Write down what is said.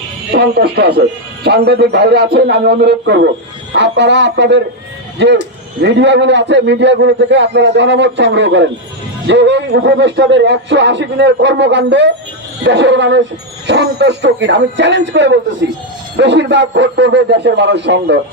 সন্তুষ্ট আছে। সাংবাদিক ভাইরা আছেন, আমি অনুরোধ করব আপনারা আপনাদের যে মিডিয়াগুলো আছে, মিডিয়াগুলো থেকে আপনারা জনমত সংগ্রহ করেন যে এই উপদেষ্টাদের 180 দিনের কর্মকাণ্ডে দেশের মানুষ সন্তুষ্ট কিনা। আমি চ্যালেঞ্জ করে বলতেছি, বেশিরভাগ ভোট করবে দেশের মানুষ।